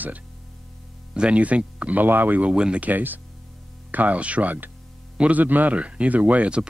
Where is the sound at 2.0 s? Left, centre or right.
Right.